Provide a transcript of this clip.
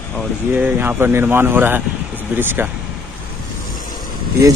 और ये यहाँ पर निर्माण हो रहा है इस ब्रिज का। ये।